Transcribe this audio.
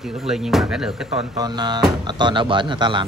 Nhưng mà cái được cái ton ở bển người ta làm.